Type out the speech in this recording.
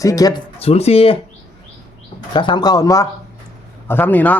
47 04 กับ 39 เห็นบ่ เอาซ้ำนี่เนาะ